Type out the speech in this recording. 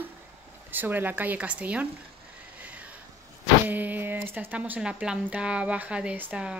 Sobre la calle Castellón. Estamos en la planta baja de esta.